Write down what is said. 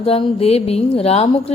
দেবীং।